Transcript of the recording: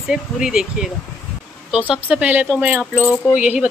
से पूरी देखिएगा। तो सबसे पहले तो मैं आप लोगों को यही